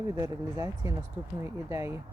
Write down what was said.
До реалізації наступної ідеї.